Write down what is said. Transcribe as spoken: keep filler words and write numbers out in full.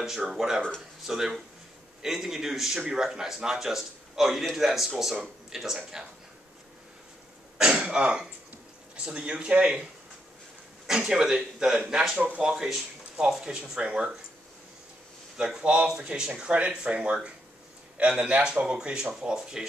Or whatever. So they, anything you do should be recognized, not just, oh, you didn't do that in school, so it doesn't count. um, so the U K came with the, the National Qualification, Qualification Framework, the Qualification Credit Framework, and the National Vocational Qualification.